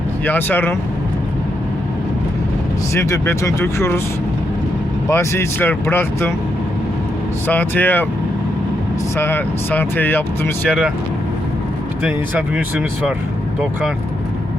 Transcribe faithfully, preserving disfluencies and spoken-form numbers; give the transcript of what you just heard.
Yaşarım. Şimdi beton döküyoruz. Bazı işler bıraktım. Sahteye sah sahteye yaptığımız yere bir tane inşaat mühendisimiz var. Dokan.